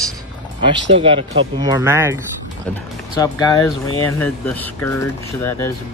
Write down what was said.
I still got a couple more mags. What's up, guys? We ended the scourge that is